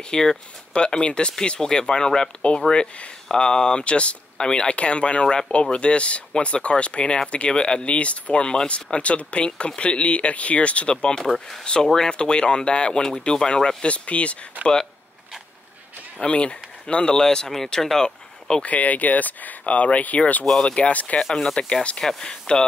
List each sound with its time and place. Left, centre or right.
0.1 s speech: centre
11.1 s speech: centre
11.6 s speech: centre
13.8 s speech: left
16.2 s speech: left
18.6 s speech: left
20.5 s speech: left
20.9 s speech: left
21.2 s speech: centre